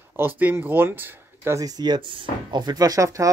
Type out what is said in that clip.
Aus dem Grund, dass ich sie jetzt auf Witwerschaft habe.